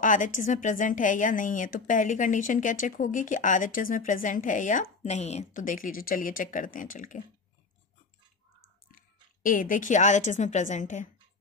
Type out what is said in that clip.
RHS में present है या नहीं है। तो पहली कंडीशन क्या चेक होगी कि RHS में प्रेजेंट है या नहीं है। तो देख लीजिए, चलिए चेक करते हैं चल के। ए देखिए RHS में प्रेजेंट है।